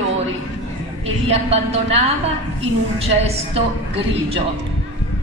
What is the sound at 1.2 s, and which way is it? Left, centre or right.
Speech, centre.